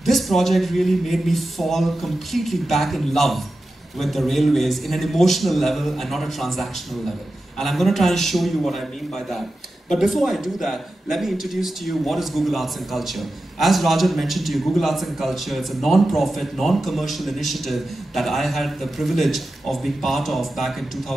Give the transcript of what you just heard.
This project really made me fall completely back in love with the railways in an emotional level and not a transactional level. And I'm going to try and show you what I mean by that. But before I do that, let me introduce to you what is Google Arts and Culture. As Rajan mentioned to you, Google Arts and Culture, it's a non-profit, non-commercial initiative that I had the privilege of being part of back in